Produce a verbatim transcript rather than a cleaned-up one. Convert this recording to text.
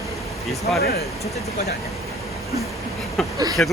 이십팔 일? 삼월 첫째 주까지 아니야? 계속.